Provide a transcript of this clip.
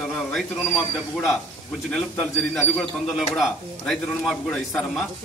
రైతు రుణమాఫీ డబ్బు కూడా కొంచెం నిలుపుదల జరిగింది. అది కూడా తొందరలో కూడా రైతు రుణమాఫీ కూడా ఇస్తారమ్మా.